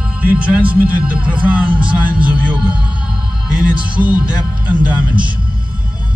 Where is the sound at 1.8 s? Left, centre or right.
Centre.